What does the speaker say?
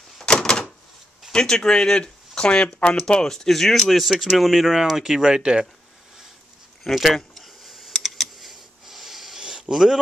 Integrated clamp on the post is usually a 6mm Allen key right there. Okay. Little